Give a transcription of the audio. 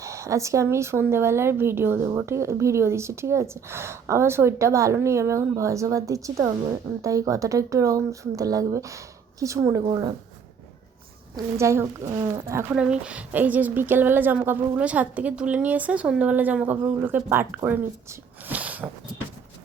আজকে আমি সন্ধেবেলার ভিডিও দেবো, ঠিক ভিডিও দিচ্ছি, ঠিক আছে। আমার শরীরটা ভালো নেই, আমি এখন ভয়েস ওভার দিচ্ছি, তো তাই কথাটা একটু এরকম শুনতে লাগবে, কিছু মনে করো না। যাই হোক, এখন আমি এই যে বিকেলবেলা জামা কাপড়গুলো ছাদ থেকে তুলে নিয়ে এসে সন্ধ্যেবেলা জামা কাপড়গুলোকে পাট করে নিচ্ছি।